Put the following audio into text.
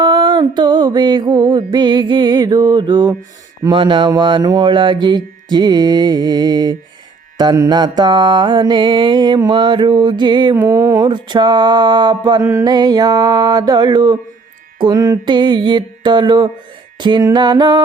ಬಿಗಿದುದು ಮನವನೊಳಗಿಕ್ಕಿ ತನ್ನ ತಾನೇ ಮರುಗಿ ಮೂರ್ಛಾಪನ್ನೆಯಾದಳು ಕುಂತಿಯಿತ್ತಲು ಖಿನ್ನನ.